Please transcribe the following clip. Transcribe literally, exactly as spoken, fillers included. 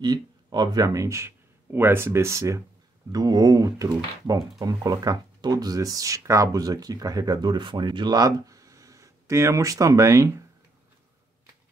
E, obviamente, U S B C do outro. Bom, vamos colocar todos esses cabos aqui, carregador e fone de lado. Temos também